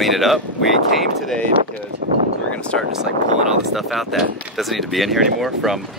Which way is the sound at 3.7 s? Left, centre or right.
Centre.